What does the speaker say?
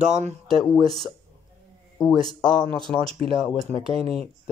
Dann der USA-Nationalspieler Weston McKennie.